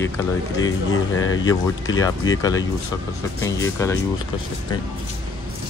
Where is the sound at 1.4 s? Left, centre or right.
Centre.